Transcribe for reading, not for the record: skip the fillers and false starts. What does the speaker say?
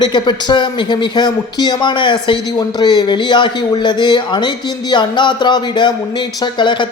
கிடைக்கப்பெற்ற மிக மிக முக்கியமான செய்தி ஒன்று வெளியாகி உள்ளது. அனைத்து இந்திய அண்ணா திராவிட முன்னேற்ற கழக.